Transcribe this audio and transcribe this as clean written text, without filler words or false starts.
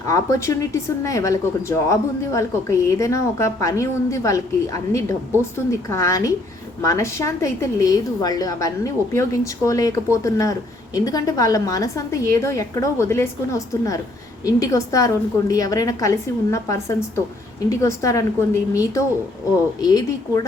Opportunities ఉన్నాయి, వాళ్ళకి ఒక జాబ్ ఉంది, వాళ్ళకి ఒక ఏదైనా ఒక పని ఉంది, వాళ్ళకి అన్ని డబ్బు వస్తుంది. కానీ మనశ్శాంతి అయితే లేదు. వాళ్ళు అవన్నీ ఉపయోగించుకోలేకపోతున్నారు. ఎందుకంటే వాళ్ళ మనసంతా ఏదో ఎక్కడో వదిలేసుకుని వస్తున్నారు. ఇంటికి వస్తారు అనుకోండి, ఎవరైనా కలిసి ఉన్న పర్సన్స్తో ఇంటికి వస్తారనుకోండి, మీతో ఏది కూడా.